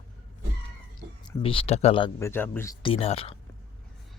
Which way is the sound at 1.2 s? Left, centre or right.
Centre.